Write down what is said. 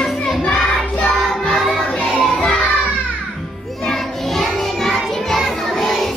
Babcia.